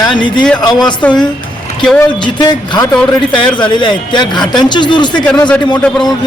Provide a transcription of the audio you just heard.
हा निधी अवास्तव केवळ जिथे घाट ऑलरेडी तयार झालेले आहेत त्या घाटांचीच दुरुस्ती करण्यासाठी मोठ्या प्रमाणात.